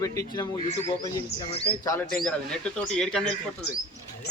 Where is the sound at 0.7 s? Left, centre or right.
Left.